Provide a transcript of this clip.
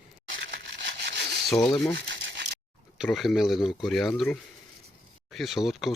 Солимо, трохи меленого коріандру, трохи солодкого.